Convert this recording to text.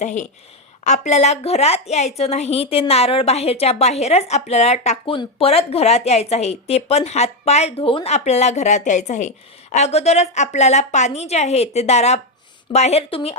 आहे. आपल्याला घरात यायचं नाही, ते नारळ बाहेरच्या बाहेरच आपल्याला टाकून परत घरात यायचं आहे. ते पण हातपाय धुवून आपल्याला घरात यायचं आहे. अगोदरच आपल्याला पाणी जे आहे ते दारा बाहेर तुम्ही.